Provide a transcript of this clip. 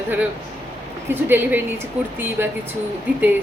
ধরো কিছু ডেলিভারি নিয়েছি, কুর্তি বা কিছু দিতে।